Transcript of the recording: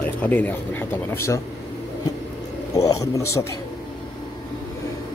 طيب خليني اخذ الحطبة نفسها واخذ من السطح.